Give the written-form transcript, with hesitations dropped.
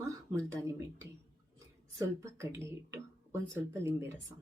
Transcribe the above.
ಮುಲ್ತಾನಿ ಮಿಟ್ಟಿ, ಸ್ವಲ್ಪ ಕಡಲೆ ಹಿಟ್ಟು, ಒಂದು ಸ್ವಲ್ಪ ಲಿಂಬೆ ರಸ.